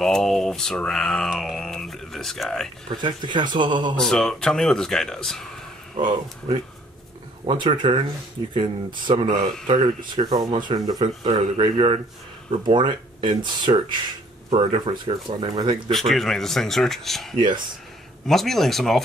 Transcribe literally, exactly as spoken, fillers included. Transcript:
Revolves around this guy. Protect the castle. So tell me what this guy does. Oh, wait. Once per turn, you can summon a target Scareclaw monster in defense or the graveyard, reborn it, and search for a different Scareclaw name. I think different. Excuse me, this thing searches. Yes. Must be linked summon all.